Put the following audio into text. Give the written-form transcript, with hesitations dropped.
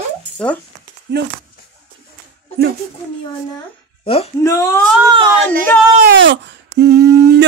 Eh? No. Hutaki kuniona? Eh? No. No. No.